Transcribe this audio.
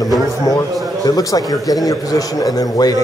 Move more. It looks like you're getting your position and then waiting.